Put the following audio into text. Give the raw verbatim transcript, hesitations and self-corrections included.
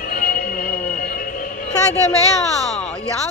嗯，看见没有？阳。